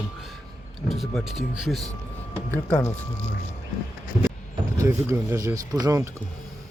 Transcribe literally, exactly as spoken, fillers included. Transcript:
Tu zobaczcie, już jest Wielkanoc normalnie. Tutaj wygląda, że jest w porządku.